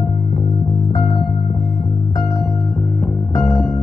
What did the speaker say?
(no speech)